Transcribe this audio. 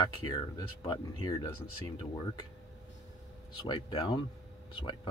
Back here, this button here doesn't seem to work. Swipe down, swipe